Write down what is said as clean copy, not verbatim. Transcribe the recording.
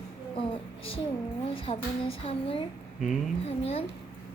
15와 4분의 3을 하면.